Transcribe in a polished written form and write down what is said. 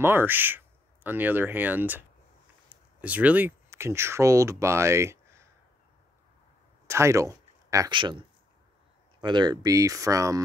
Marsh, on the other hand, is really controlled by tidal action, whether it be from